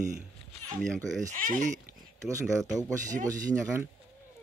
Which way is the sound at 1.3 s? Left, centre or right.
Right.